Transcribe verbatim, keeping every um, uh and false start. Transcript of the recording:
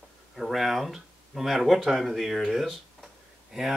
around, no matter what time of the year it is. And